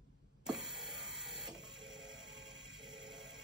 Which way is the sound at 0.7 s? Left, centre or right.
Centre.